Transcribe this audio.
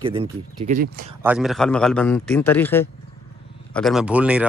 के दिन की, ठीक है जी। आज मेरे ख्याल में ग़ालिबन 3 तारीख़ है, अगर मैं भूल नहीं रहा।